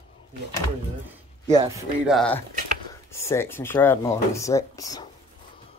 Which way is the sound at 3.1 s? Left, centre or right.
Centre.